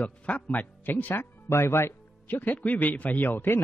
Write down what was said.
Được pháp mạch chánh xác. Bởi vậy, trước hết quý vị phải hiểu thế.